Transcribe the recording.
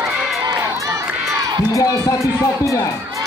Tinggal satu-satunya.